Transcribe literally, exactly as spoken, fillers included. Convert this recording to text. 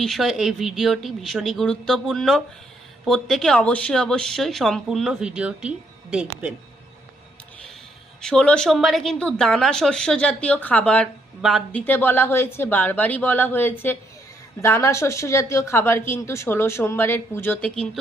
বিষয় এই ভিডিওটি ভীষণই গুরুত্বপূর্ণ, প্রত্যেকে অবশ্যই অবশ্যই সম্পূর্ণ ভিডিওটি দেখবেন। ষোলো সোমবারে কিন্তু দানা শস্য জাতীয় খাবার বাদ দিতে বলা হয়েছে, বারবারই বলা হয়েছে। দানা শস্য জাতীয় খাবার কিন্তু ষোলো সোমবারের পুজোতে কিন্তু।